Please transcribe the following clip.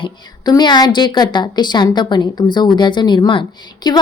तुम्ही आज जे करता ते शांतपणे तुमचं उद्याचं निर्माण किंवा.